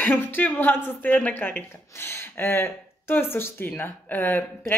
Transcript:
U čijem lancu ste jedna karika? To je suština.